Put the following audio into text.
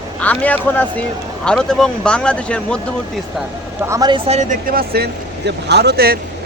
আমি এখন আছি ভারত এবং বাংলাদেশের মধ্যবর্তী স্থান। তো আমার এই সাইডে দেখতে পাচ্ছেন যে ভারতের